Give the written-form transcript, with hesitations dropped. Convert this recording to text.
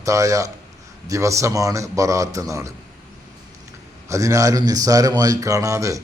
മഹത്തായ ദിവസമാണ് ബറാഅത്ത് നാൾ. അതിനാരും നിസ്സാരമായി കാണാതെ.